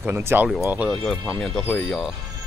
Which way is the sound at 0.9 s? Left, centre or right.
Centre.